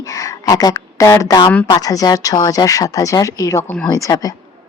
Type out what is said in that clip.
এক একটার দাম 5,000, 6,000, 7,000 এইরকম হয়ে যাবে।